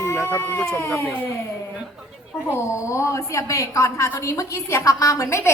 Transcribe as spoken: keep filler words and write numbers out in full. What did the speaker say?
นะครับคุณผู้ชมครับนี่ โอ้โห เสียเบรกก่อนค่ะ ตัวนี้เมื่อกี้เสียขับมาเหมือนไม่เบรก.